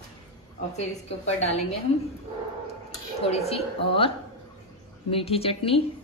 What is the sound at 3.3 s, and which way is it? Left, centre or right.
A woman's voice, left.